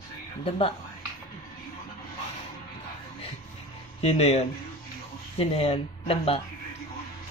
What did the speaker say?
Daba. Sino yun? Sino yun? Daba.